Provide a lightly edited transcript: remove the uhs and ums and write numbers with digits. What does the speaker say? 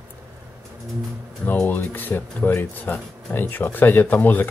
На OLX творится. А ничего. Кстати, эта музыка.